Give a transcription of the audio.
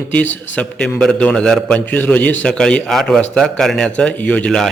29 September 2025 रोजी सकाळी 8 वाजता करण्याचं योजलं आहे.